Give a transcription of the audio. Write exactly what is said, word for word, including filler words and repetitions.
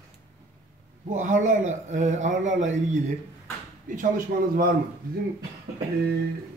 Bu ahırlarla, e, ahırlarla ilgili bir çalışmanız var mı? Bizim e,